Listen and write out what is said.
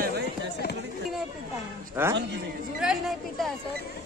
नहीं पीता है। हाँ? दूध भी नहीं पीता है सर।